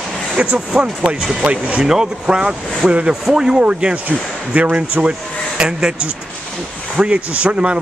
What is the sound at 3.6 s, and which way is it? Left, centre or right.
Speech, right.